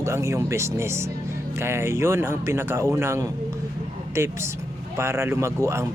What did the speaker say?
Ang iyong business. Kaya yun ang pinakaunang tips para lumago ang